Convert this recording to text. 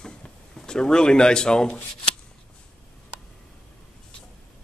It's a really nice home.